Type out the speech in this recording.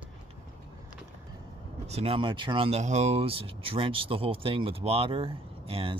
So now I'm going to turn on the hose, drench the whole thing with water, and